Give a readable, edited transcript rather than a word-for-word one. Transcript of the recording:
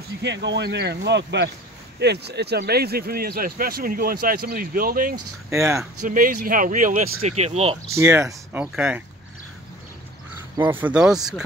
You can't go in there and look, but it's amazing from the inside, especially when you go inside some of these buildings. Yeah. It's amazing how realistic it looks. Yes. Okay. Well, for those